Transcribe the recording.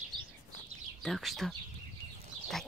Так что.